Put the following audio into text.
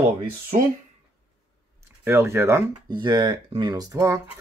L-ovi su L1 je minus 2,